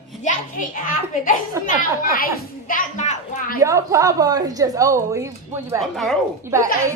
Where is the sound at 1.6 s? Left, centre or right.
Left.